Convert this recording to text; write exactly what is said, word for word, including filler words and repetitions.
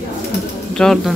Джордан.